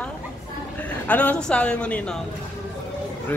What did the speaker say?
Ano masasabi mo, Ninong?